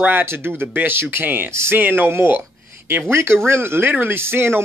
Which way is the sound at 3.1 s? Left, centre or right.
Right.